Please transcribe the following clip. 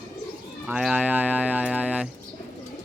আয় আয় আয় আয় আয় আয় আয়।